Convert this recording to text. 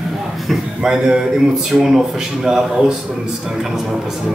Meine Emotionen auf verschiedene Art aus und dann kann das mal passieren.